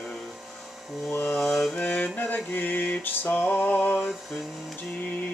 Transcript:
Wavenedagich Sothgunji.